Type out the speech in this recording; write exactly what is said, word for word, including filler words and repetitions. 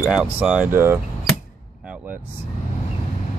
Outside uh, outlets.